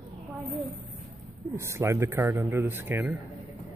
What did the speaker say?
What I do? Slide the card under the scanner.